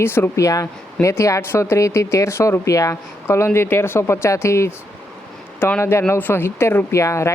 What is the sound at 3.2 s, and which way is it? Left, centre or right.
Speech, left.